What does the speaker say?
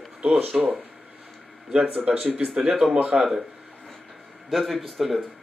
Хто, що? Як це так? Ще й пістолетом махати? Де твій пістолет?